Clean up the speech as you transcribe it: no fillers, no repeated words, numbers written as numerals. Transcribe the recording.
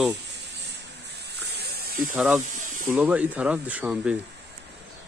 И тараф Кулоба, и тараф Душанбе.